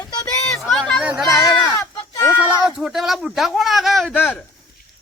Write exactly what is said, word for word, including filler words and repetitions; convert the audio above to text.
तो बीस। इधर आएगा वो साला, वो छोटे वाला बुढ़ा कौन आ गया इधर?